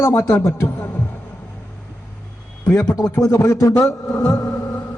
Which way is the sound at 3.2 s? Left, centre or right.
Left.